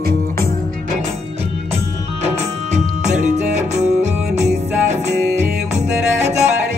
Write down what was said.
चढ़ जको निशा से उतर जारी।